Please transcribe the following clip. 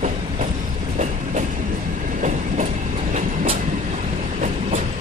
(no speech)